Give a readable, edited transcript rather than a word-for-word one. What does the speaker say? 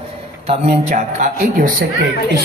También chak'ak'ik, yo sé que.